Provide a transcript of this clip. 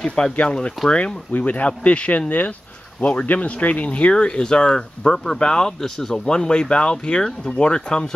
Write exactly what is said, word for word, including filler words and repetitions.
fifty-five gallon aquarium. We would have fish in this. What we're demonstrating here is our burper valve. This is a one-way valve here. The water comes